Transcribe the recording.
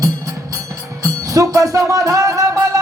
सुख समाधान मला.